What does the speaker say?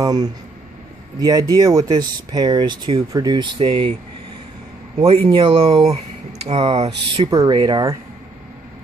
The idea with this pair is to produce a white and yellow super radar.